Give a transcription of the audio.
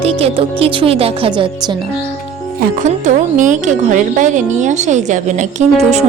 দিকে তো কিছুই দেখা যাচ্ছে না। এখন তো মেয়েকে ঘরের বাইরে নিয়ে আসাই যাবে না, কিন্তু।